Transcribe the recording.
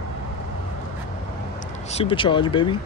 Supercharged, baby.